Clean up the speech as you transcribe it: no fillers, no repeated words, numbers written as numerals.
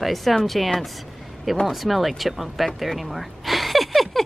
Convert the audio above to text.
By some chance, it won't smell like chipmunk back there anymore.